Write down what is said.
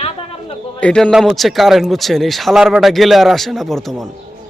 এটার নাম হচ্ছে কারেন্ট, বুঝছেন? এই শালার বেটা গেলে আর আসে না বর্তমান।